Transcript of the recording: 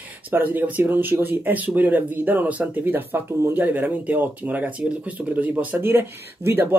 Spero si pronunci così, è superiore a Vida, nonostante Vida ha fatto un mondiale veramente ottimo, ragazzi, questo credo si possa dire. Vida può